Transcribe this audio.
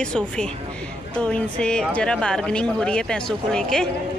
सोफे, तो इनसे ज़रा बार्गेनिंग हो रही है पैसों को लेके।